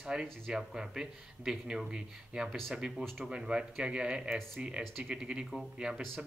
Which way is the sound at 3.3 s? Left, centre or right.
Centre.